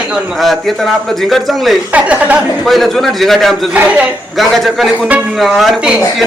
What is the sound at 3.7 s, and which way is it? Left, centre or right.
Speech, centre.